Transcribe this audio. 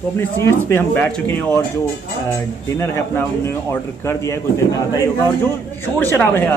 तो अपनी सीट्स पे हम बैठ चुके हैं और जो डिनर है अपना उन्होंने ऑर्डर कर दिया है, कुछ देर में आता ही होगा। और जो शोर शराबा है।